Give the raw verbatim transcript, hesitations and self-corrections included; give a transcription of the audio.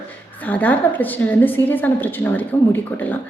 சாதாரண பிரச்சனைலேருந்து சீரியஸான பிரச்சனை வரைக்கும் முடி கொட்டலாம்.